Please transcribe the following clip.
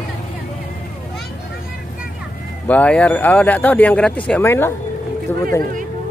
Bayar, oh, enggak tahu dia yang gratis kayak main lah. Itu tanya.